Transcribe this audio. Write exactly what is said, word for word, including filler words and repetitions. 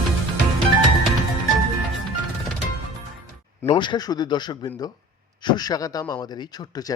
নমস্কার সুধী দর্শকবৃন্দ, সুস্বাগতম আমাদের এই ছোট্ট।